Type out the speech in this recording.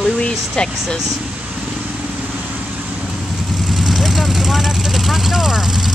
Louise, Texas. Here comes one up to the front door.